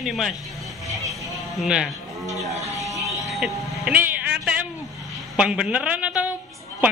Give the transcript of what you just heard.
Ini Mas. Nah. Ini ATM bank beneran atau bank